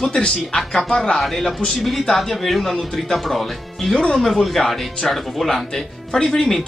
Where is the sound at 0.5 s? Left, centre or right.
Centre.